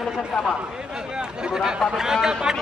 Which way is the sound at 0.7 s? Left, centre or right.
Centre.